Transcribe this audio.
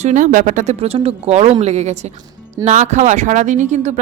না, ব্যাপারটাতে প্রচণ্ড গরম লেগে গেছে। না খাওয়া সারাদিনই কিন্তু।